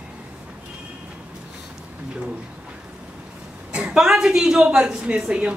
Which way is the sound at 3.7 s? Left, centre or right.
Centre.